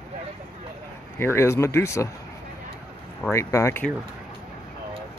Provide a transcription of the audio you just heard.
Here is Medusa, right back here.